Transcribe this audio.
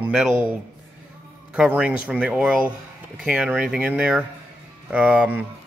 Metal coverings from the oil can or anything in there.